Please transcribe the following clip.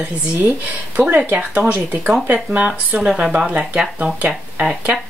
Cerisier. Pour le carton, j'ai été complètement sur le rebord de la carte, donc à 4